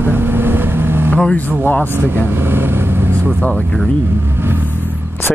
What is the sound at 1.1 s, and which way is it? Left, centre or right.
Speech, left.